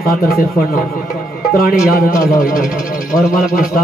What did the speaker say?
خاطر صرف پڑھنا، پرانی یاد تازہ ہوئی جائے۔ اور ملک مشتاق۔